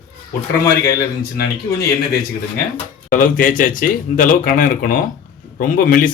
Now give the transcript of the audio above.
ஒட்டுற மாதிரி கையில் இருந்துச்சுன்னா அன்றைக்கி கொஞ்சம் எண்ணெய் தேய்ச்சிக்கிடுங்க. இந்த அளவுக்கு தேய்ச்சாச்சு. இந்த அளவுக்கு கணம் இருக்கணும். ரொம்ப மெல்லிசா.